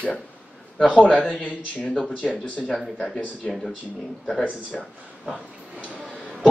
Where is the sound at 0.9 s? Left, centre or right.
Left.